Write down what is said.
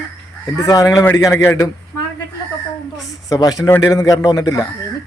എന്ത് സാധനങ്ങൾ മേടിക്കാനൊക്കെ ആയിട്ടും മാർക്കറ്റിലൊക്കെ പോകുമ്പോൾ സെബാസ്റ്റ്യന്റെ വണ്ടിയിലൊന്നും കയറേണ്ട വന്നിട്ടില്ല. എനിക്ക്.